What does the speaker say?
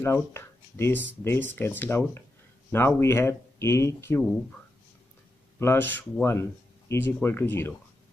Out this, this cancel out. Now we have a cube plus 1 is equal to 0.